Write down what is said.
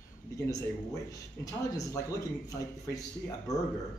We begin to say, wait, intelligence is like looking, it's like if we see a burger.